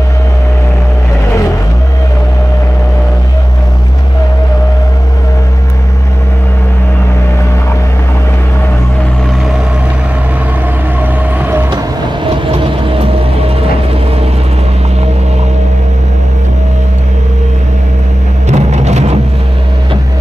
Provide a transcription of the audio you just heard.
(no speech)